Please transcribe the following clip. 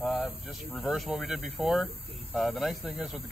Just reverse what we did before. The nice thing is with the